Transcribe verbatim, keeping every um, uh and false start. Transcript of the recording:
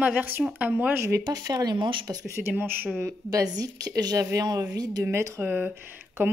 Ma version à moi, je vais pas faire les manches parce que c'est des manches euh, basiques. J'avais envie de mettre, euh, comme